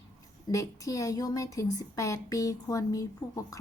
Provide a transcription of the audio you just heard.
เด็กที่อายุไม่ถึง 18 ปีควรมีผู้ปกค